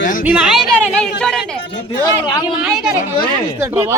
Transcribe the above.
మీ మాయ గారేనా? ఇటు చూడండి, మీ మాయ గారే.